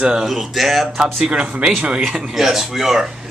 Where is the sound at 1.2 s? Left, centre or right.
Right.